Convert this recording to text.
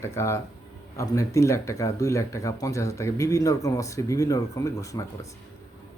টাকা, আপনার 3 লাখ টাকা, 2 লাখ টাকা, 50,000 টাকা, বিভিন্ন রকম অস্ত্রে বিভিন্ন রকমের ঘোষণা করেছে।